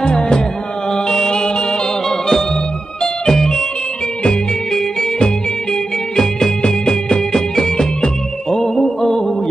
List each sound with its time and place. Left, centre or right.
0.0 s music: left
2.0 s music: centre